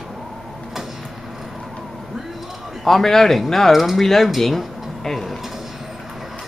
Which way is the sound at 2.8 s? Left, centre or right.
Centre.